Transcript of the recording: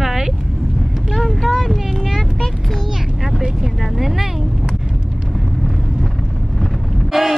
Vai? Não tô, neném, a petinha. A petinha da neném.